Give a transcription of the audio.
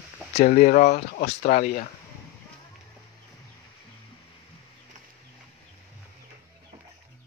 Jelly Roll Australia.